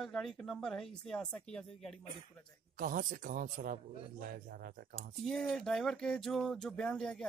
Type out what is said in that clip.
गाड़ी का नंबर है, इसलिए आशा की जाती है कि गाड़ी मधेपुरा जाएगी। कहाँ से कहाँ शराब लाया जा रहा था, कहाँ से? ये ड्राइवर के जो बयान लिया गया।